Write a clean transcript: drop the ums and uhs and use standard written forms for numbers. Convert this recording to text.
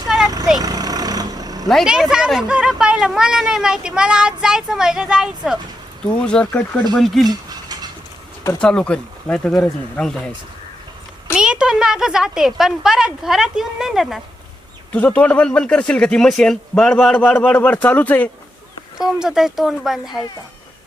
कळत नाही. ते नाही कळत यार. चालू करा पहिलं, मला नाही माहिती. मला आज जायचं म्हणजे जायचं. तू जर कटकट बंद केली तर चालू करील, नाही तर गरज नाही, राहू द्या ह्याचं. मी इथून माग जाते, पण परत घरात येऊन नाही देणार. तुझं तोंड बंद बंद करशील का? ती मशीन बाड बाड बाड बाड बाड चालूच आहे. तुमचं ते तोंड बंद आहे का?